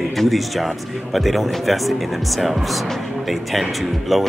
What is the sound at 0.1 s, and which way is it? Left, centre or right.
Speech, centre.